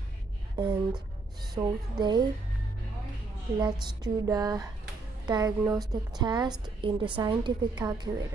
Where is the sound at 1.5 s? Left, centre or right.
Centre.